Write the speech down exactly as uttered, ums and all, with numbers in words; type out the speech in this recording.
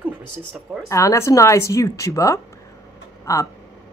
Couldn't resist, of course. And as a nice YouTuber, I